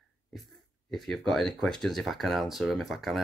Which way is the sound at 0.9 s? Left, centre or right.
Centre.